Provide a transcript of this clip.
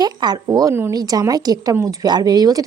আর ও ননির জামায় কেকটা মুছবে। আর বেবি বলছে।